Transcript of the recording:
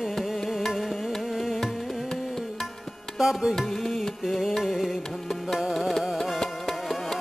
तब ही ते धंधा।